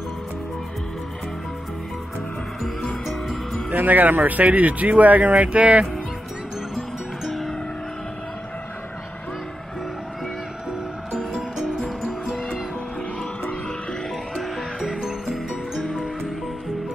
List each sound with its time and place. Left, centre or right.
3.1 s music: centre
3.7 s speech: right
7.2 s music: centre
11.1 s music: centre
14.3 s music: centre